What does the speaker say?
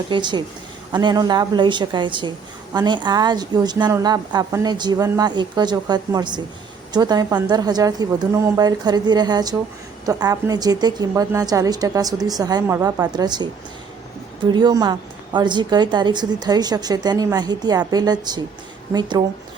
શકે છે અને એનો લાભ લઈ શકાય છે અને આ યોજનાનો લાભ આપણને જીવનમાં એક જ વખત મળશે. જો તમે 15,000થી વધુનો મોબાઈલ ખરીદી રહ્યા છો તો આપને જે તે કિંમતના 40% સુધી સહાય મળવાપાત્ર છે. વિડીયોમાં અરજી કઈ તારીખ સુધી થઈ શકશે તેની માહિતી આપેલ જ છે, મિત્રો.